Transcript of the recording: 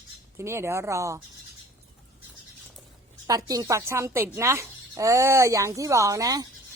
ทีนี้เดี๋ยวรอ ตัดกิ่งปักชำติดนะ เออ อย่างที่บอกนะ